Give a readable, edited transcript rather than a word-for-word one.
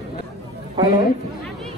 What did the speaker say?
Hello.